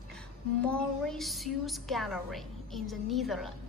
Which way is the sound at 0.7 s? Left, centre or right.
Centre.